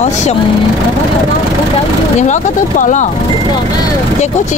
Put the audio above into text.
Xong nhà nó có thứ bỏ lo. Chị có chỉ.